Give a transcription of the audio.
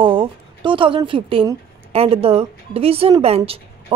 Of 2015 and the Division Bench.